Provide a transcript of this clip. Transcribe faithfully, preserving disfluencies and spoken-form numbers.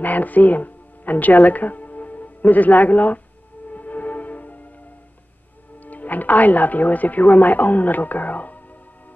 Nancy and Angelica, Missus Lagerlöf. And I love you as if you were my own little girl.